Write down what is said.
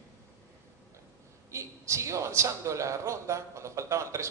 Y siguió avanzando la ronda, cuando faltaban 3